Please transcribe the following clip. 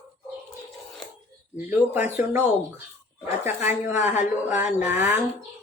Lupang sunog. At saka nyo hahaluan ng